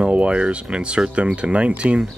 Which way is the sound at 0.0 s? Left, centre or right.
Right.